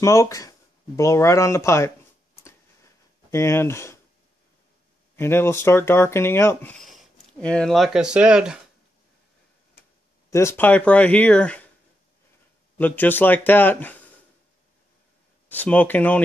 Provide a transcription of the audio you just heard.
Smoke, blow right on the pipe, and it'll start darkening up. And like I said, this pipe right here looked just like that, smoking only.